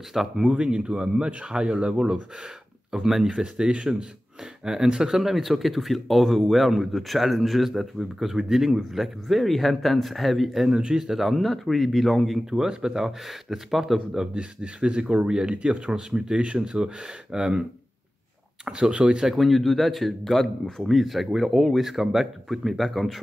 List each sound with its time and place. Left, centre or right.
0.4 s speech: right
2.9 s speech: centre
10.7 s speech: centre
12.4 s speech: centre
14.2 s speech: right
18.7 s speech: centre
19.3 s speech: centre